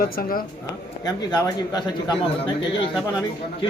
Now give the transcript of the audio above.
सांगा. हां, ते आमची गावाची विकासाची कामं होत नाही, त्याच्या हिशोबाने आम्ही.